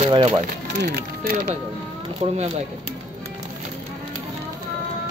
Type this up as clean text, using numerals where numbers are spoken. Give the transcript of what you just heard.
れがやばい。うん、それやばいからね。これもやばいけど。